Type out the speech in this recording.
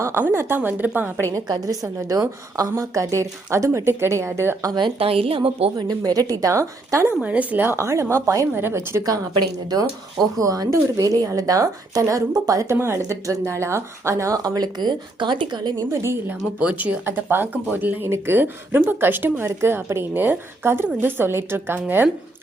அவனா தான் வந்திருப்பான் அப்படின்னு கதிர் சொன்னதும், ஆமா கதிர், அது மட்டும் கிடையாது, அவன் தான் இல்லாம போவன்னு மிரட்டி தான் தானா மனசுல ஆழமா பயம் வர வச்சிருக்கான் அப்படின்னதும், ஓஹோ அந்த ஒரு வேலையால தான் தன்னா ரொம்ப பதட்டமா அழுதுட்டு இருந்தாளா, ஆனா அவளுக்கு கார்த்திகால நிம்மதி இல்லாம போச்சு, அதை பார்க்கும் போதெல்லாம் எனக்கு ரொம்ப கஷ்டமா இருக்கு அப்படின்னு கதிர் வந்து சொல்லிட்டு இருக்காங்க.